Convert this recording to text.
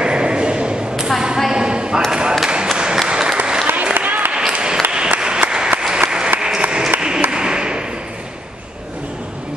Hi. Hi.